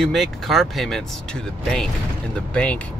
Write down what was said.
You make car payments to the bank, and the bank